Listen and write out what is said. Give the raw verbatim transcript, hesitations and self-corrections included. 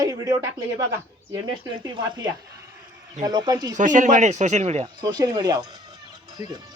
हे व्हिडिओ टाकले, हे बघा, M S twenty mafia, या लोकांची social media, social media. Social मीडियावर. ठीक आहे.